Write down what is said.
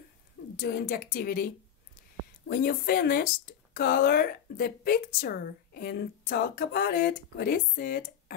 Doing the activity. When you finished, color the picture and talk about it. What is it?